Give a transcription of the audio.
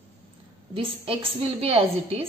This x will be as it is.